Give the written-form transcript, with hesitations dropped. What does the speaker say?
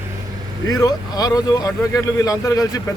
ఆ రోజు అడ్వకేట్లు వీళ్ళందరూ కలిసి పెద్ద